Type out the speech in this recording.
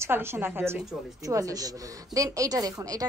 Collection দেখাচ্ছি 44। দেন এইটা দেখুন, এটা।